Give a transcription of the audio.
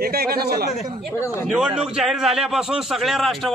निवडणूक जाहीर झाल्यापासून सगळ्या राष्ट्र.